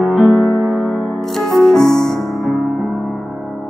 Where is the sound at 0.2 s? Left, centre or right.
Centre.